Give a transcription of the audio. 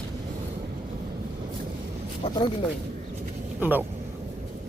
പത്ര ഉണ്ടാവും. ഉണ്ടാവും.